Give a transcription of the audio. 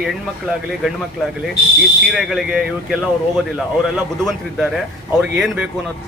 ಹೆಣ್ಮಕ್ಳಾಗಲಿ ಗಂಡು ಮಕ್ಕಳಾಗಲಿ ಈ ಸೀರೆಗಳಿಗೆ ಇವಕ್ಕೆಲ್ಲ ಅವ್ರು ಹೋಗೋದಿಲ್ಲ. ಅವರೆಲ್ಲ ಬುದ್ಧಿವಂತರಿದ್ದಾರೆ, ಅವ್ರಿಗೆ ಏನು ಬೇಕು ಅನ್ನೋದು.